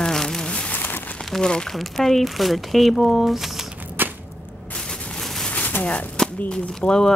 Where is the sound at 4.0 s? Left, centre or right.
Right.